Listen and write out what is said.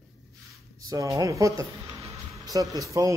So I'm gonna set this phone.